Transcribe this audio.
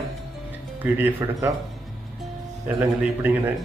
PDF എടുക്കാം, അല്ലെങ്കിൽ ഇവിടെ ഇങ്ങനെ.